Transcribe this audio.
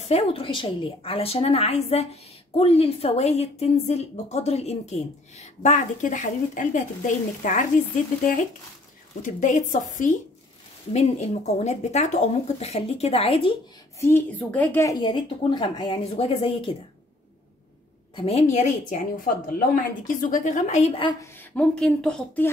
وتروحي شايلاه، علشان أنا عايزه كل الفوايد تنزل بقدر الإمكان. بعد كده حبيبه قلبي هتبداي انك تعري الزيت بتاعك وتبداي تصفية من المكونات بتاعته، أو ممكن تخليه كده عادي في زجاجة، يا ريت تكون غامقه، يعني زجاجة زي كده، تمام، يا ريت يعني يفضل لو ما عندكيش زجاجة غامقه يبقى ممكن تحطيها.